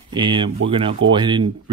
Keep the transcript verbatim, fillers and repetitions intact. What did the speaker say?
And we're gonna go ahead and